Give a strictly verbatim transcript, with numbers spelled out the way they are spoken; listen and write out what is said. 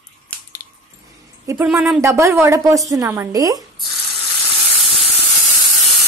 ఇప్పుడు మనం డబల్ వడపోస్తున్నామండి.